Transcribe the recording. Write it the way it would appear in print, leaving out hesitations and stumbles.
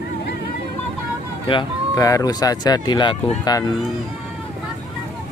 Ya, baru saja dilakukan.